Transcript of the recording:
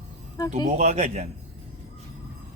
Okay. Tubo ka agad yan.